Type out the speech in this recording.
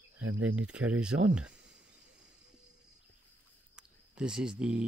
And then it carries on. This is the